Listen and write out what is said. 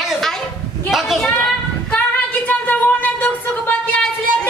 आई। गेलिया कहाँ की चल वो ने दुख सुख बतिया छले।